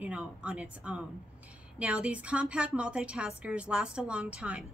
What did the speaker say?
you know, on its own. Now, these compact multitaskers last a long time.